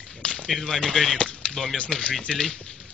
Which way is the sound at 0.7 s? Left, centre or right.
Centre.